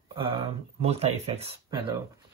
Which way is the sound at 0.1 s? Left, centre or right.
Centre.